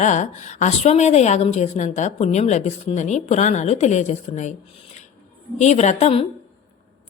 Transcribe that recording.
అశ్వమేధ యాగం చేసినంత పుణ్యం లభిస్తుందని పురాణాలు తెలియజేస్తున్నాయి. ఈ వ్రతం.